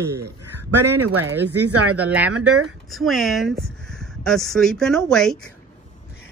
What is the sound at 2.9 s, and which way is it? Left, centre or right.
Speech, centre.